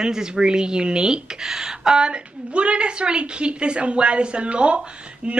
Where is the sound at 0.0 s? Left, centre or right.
Centre.